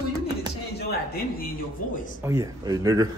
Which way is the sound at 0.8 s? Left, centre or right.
Left.